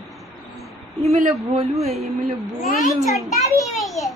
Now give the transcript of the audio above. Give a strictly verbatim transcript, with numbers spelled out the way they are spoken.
ये मेरा भोलू है, ये मेरा भोलू। छोटा भी है ये।